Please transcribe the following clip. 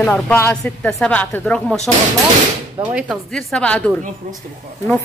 4 6 7 ادراج ما شاء الله، بواقي تصدير 7 درج. No frost بخار. No.